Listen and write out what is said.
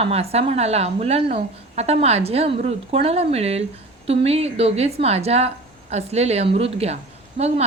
मासा म्हणाला, मुलांनो, आता माझे अमृत कोणाला मिळेल? तुम्ही दोघेच माझ्या असलेले अमृत घ्या. मग.